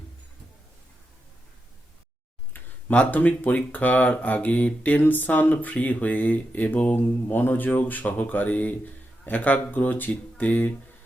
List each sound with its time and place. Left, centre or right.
2.5 s speech: centre